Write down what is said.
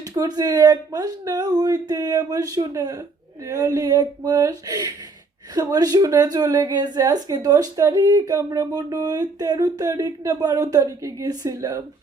করছে এক মাস না হইতে আমার সোনা, রিয়ালি এক মাস আমার সোনা চলে গেছে। আজকে 10 তারিখ, আমরা মনে হয় 13 তারিখ না 12 তারিখে গেছিলাম।